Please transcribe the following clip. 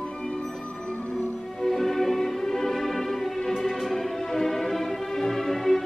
(no speech)